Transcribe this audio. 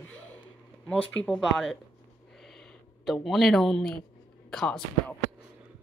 Most people bought it. The one and only Cosmo.